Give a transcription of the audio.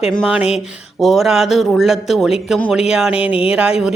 பெம்மானே ஓராது உள்ளத்து ஒளிக்கும் ஒளியானே நீராய்.